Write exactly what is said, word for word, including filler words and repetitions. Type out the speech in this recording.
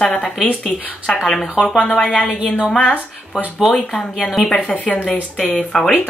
Agatha Christie. O sea que a lo mejor cuando vaya leyendo más, pues voy cambiando mi percepción de este favorito.